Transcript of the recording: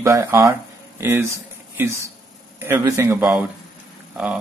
By R is everything about.